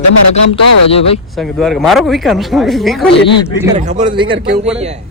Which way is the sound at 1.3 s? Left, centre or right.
Centre.